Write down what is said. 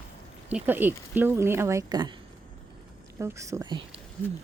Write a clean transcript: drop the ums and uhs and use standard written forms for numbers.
นี่ก็อีกลูกนี้เอาไว้ก่อน ลูกสวย